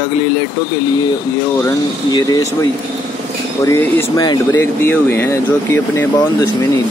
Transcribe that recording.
अगली लाइटों के लिए ये हॉर्न, ये रेस भाई, और ये इसमें हैंड ब्रेक दिए हुए हैं जो कि अपने 5210 में नहीं।